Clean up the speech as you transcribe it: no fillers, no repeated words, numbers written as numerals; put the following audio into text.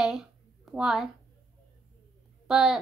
Why? But.